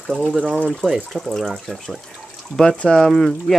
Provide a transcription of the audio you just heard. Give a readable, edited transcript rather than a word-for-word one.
To hold it all in place. A couple of rocks, actually. But, yeah,